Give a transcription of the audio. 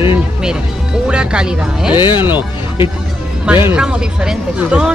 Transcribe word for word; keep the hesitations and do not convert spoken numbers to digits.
Miren, pura calidad, ¿eh? Véanlo. Manejamos diferentes tonos.